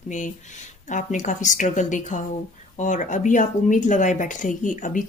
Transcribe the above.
में आपने काफ़ी स्ट्रगल देखा हो और अभी आप उम्मीद लगाए बैठे थे कि अभी।